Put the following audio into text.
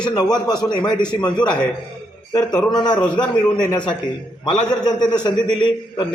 90पासून MIDC मंजूर आहे, तर तरुणांना रोजगार मिळवून देण्यासाठी मला जर जनतेने संधी दिली तर.